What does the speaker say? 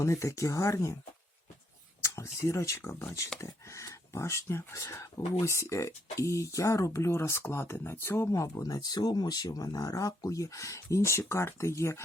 Вони такі гарні. Зірочка, бачите, башня. Ось, і я роблю розклади на цьому або на цьому, ще в мене оракул є, інші карти є.